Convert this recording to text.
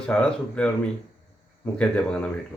शाळा सुटल्यावर मी मुख्याध्यापकांना भेटलो.